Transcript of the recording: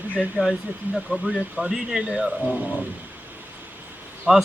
Dergâh-ı izzetinde kabul et, karin eyle ya Rabbi.